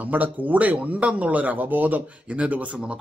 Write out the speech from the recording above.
നമ്മുടെ കൂടെ ഉണ്ടെന്നുള്ളൊരു അവബോധം ഇന്നേ ദിവസം നമുക്ക്.